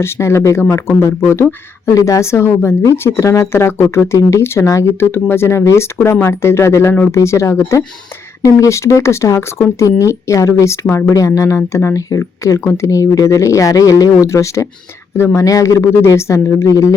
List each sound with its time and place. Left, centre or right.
0.0 s speech: left
1.9 s speech: left
11.9 s speech: left
12.5 s speech: left
15.8 s speech: left